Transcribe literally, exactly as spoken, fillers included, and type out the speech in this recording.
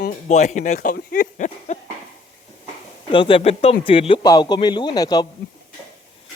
บ่อยนะครับ สงสัยเป็นต้มจืดหรือเปล่าก็ไม่รู้นะครับ